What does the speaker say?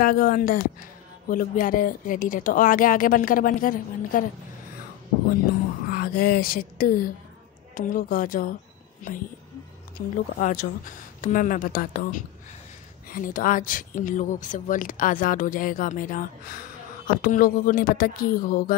आ गए अंदर, वो लोग भी आ रहे, रेडी रहते। और आगे आगे बंद कर बंद कर बंद कर। ओ नो आ गए शिट। तुम लोग आ जाओ भाई, तुम लोग आ जाओ तो मैं बताता हूँ, है नहीं तो आज इन लोगों से वर्ल्ड आज़ाद हो जाएगा मेरा। अब तुम लोगों को नहीं पता कि होगा।